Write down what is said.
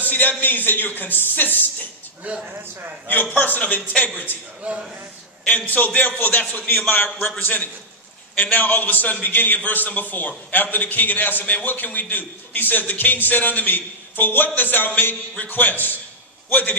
See, that means that you're consistent. Yeah. That's right. You're a person of integrity. And so therefore, that's what Nehemiah represented. And now all of a sudden, beginning in verse number 4, after the king had asked him, man, what can we do? He says, the king said unto me, for what dost thou make request? What did